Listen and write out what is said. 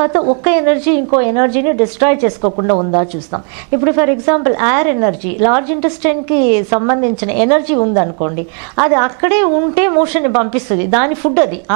తర్వాత ఒక్క ఎనర్జీ ఇంకో ఎనర్జీని డిస్ట్రాయ్ చేసుకోకుండా ఉందా చూస్తాం. ఇప్పుడు for example air energy, large ఇంటెస్టైన్కి సంబంధించిన ఎనర్జీ ఉందనుకోండి, అది అక్కడే ఉంటే మోషన్ని పంపిస్తుంది, దాని ఫుడ్ అది.